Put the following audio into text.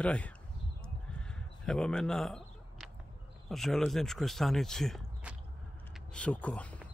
Kraj. Evo me na železničkoj stanici Sukovo.